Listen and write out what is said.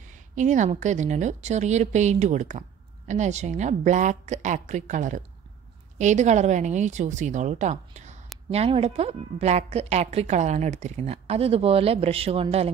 ഇനി നമുക്ക് ഇതിനൊരു ചെറിയൊരു പെയിൻറ്റ് കൊടുക്കാം. എന്ന് വെച്ച് കഴിഞ്ഞാൽ ബ്ലാക്ക് ആക്രിക് കളറ്, ഏത് കളർ വേണമെങ്കിലും ചൂസ് ചെയ്തോളൂ കേട്ടോ. ഞാനിവിടെ ഇപ്പോൾ ബ്ലാക്ക് ആക്രിക് കളറാണ് എടുത്തിരിക്കുന്നത്. അത് ഇതുപോലെ ബ്രഷ് കൊണ്ടോ അല്ലെങ്കിൽ